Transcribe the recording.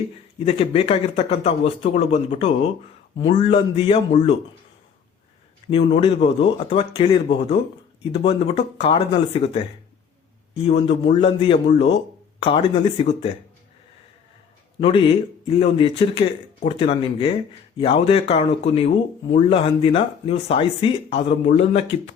ಇದಕ್ಕೆ ಬೇಕಾಗಿರ್ತಕ್ಕಂಥ ವಸ್ತುಗಳು ಬಂದ್ಬಿಟ್ಟು ಮುಳ್ಳಂದಿಯ ಮುಳ್ಳು. ನೀವು ನೋಡಿರ್ಬೋದು ಅಥವಾ ಕೇಳಿರಬಹುದು. ಇದು ಬಂದ್ಬಿಟ್ಟು ಕಾಡಿನಲ್ಲಿ ಸಿಗುತ್ತೆ. ಈ ಒಂದು ಮುಳ್ಳಂದಿಯ ಮುಳ್ಳು ಕಾಡಿನಲ್ಲಿ ಸಿಗುತ್ತೆ ನೋಡಿ. ಇಲ್ಲಿ ಒಂದು ಎಚ್ಚರಿಕೆ ಕೊಡ್ತೀನಿ ನಾನು ನಿಮಗೆ. ಯಾವುದೇ ಕಾರಣಕ್ಕೂ ನೀವು ಮುಳ್ಳ ಹಂದಿನ ನೀವು ಸಾಯಿಸಿ ಅದರ ಮುಳ್ಳನ್ನು ಕಿತ್ತು.